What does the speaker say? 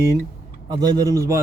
Adaylarımız.